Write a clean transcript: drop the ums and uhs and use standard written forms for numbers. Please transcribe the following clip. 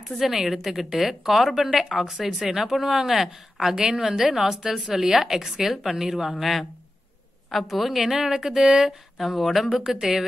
ஆக்சிஜனை எடுத்துக்கிட்டு carbon tie ஆக்சைட்ஸை என்ன பண்ணுவாங்க? அகைன் வந்து நாஸ்டல்ஸ் வழியா எக்ஸ்ஹேல் பண்ணிடுவாங்க. அப்போ இங்க என்ன நடக்குது? நம்ம உடம்புக்கு தேவை.